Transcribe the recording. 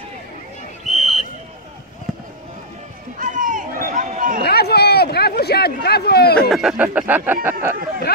Bravo, bravo Jade, bravo.